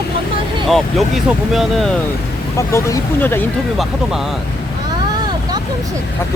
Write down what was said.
반말해. 어, 여기서 보면은 막 너도 이쁜 여자 인터뷰 막 하더만. 아, 가끔씩. 가끔.